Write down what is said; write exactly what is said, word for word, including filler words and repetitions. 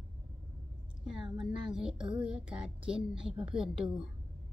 มานั่งให้เอ้ยอากาศเย็นให้เพื่อนๆดู